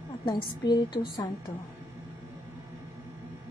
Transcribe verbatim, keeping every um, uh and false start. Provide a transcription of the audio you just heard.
At ng Espiritu Santo.